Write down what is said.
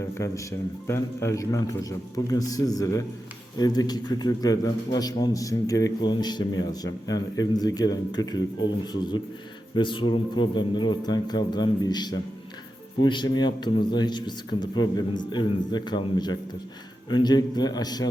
Kardeşlerim, ben Ercüment Hoca. Bugün sizlere evdeki kötülüklerden ulaşmanız için gerekli olan işlemi yazacağım. Yani evinize gelen kötülük, olumsuzluk ve sorun problemleri ortadan kaldıran bir işlem. Bu işlemi yaptığımızda hiçbir sıkıntı probleminiz evinizde kalmayacaktır. Öncelikle aşağı